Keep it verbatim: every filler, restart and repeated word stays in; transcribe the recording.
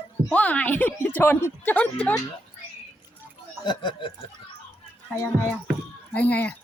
ว้ายชนชนชน ไปยังไงอะ ไปไงอะ